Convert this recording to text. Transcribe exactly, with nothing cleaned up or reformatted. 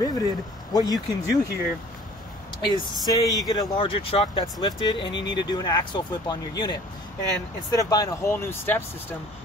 Riveted, what you can do here is, say you get a larger truck that's lifted and you need to do an axle flip on your unit. And instead of buying a whole new step system,